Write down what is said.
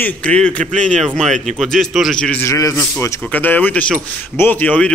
И крепление в маятник. Вот здесь тоже через железную втулочку. Когда я вытащил болт, я увидел,